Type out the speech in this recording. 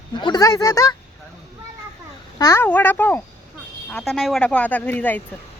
कुठं जायचं आता? हा, वडापाव. आता नाही वडापाव, आता घरी जायचं.